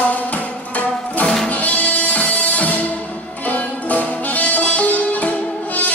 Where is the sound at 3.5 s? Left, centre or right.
Left.